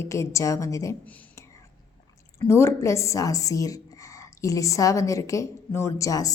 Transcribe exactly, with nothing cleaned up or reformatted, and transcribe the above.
ಜ ಬಂದಿದೆ. ನೂರ್ ಪ್ಲಸ್ ಸಾಸೀರ್, ಇಲ್ಲಿ ಸ ಬಂದಿರೋಕ್ಕೆ ನೂರ್ ಜಾಸ್.